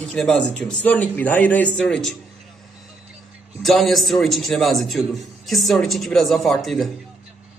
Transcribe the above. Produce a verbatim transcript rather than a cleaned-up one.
Sturridge'inkine benzetiyorum. Sterling miydi? Hayır hayır, Sturridge. Daniel Sturridge'inkine benzetiyordum. Ki Sturridge'inki biraz daha farklıydı.